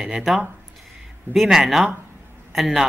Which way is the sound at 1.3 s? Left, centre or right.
Centre.